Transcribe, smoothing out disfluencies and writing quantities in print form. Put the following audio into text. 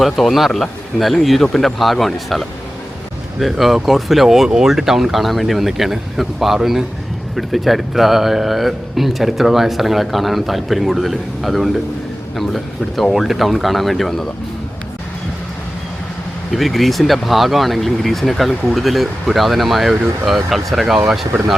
പോലെ തോന്നാറില്ല. എന്നാലും യൂറോപ്പിന്റെ ഭാഗമാണ് ഈ സ്ഥലം. ഇത് കോർഫുലെ ഓൾഡ് ടൗൺ കാണാൻ വേണ്ടി വന്നൊക്കെയാണ്. പാറുവിന് ഇവിടുത്തെ ചരിത്രമായ സ്ഥലങ്ങളൊക്കെ കാണാനാണ് താല്പര്യം കൂടുതൽ. അതുകൊണ്ട് നമ്മൾ ഇവിടുത്തെ ഓൾഡ് ടൗൺ കാണാൻ വേണ്ടി വന്നതാണ്. ഇവർ ഗ്രീസിന്റെ ഭാഗമാണെങ്കിലും ഗ്രീസിനേക്കാളും കൂടുതൽ പുരാതനമായ ഒരു കൾച്ചറൊക്കെ അവകാശപ്പെടുന്ന.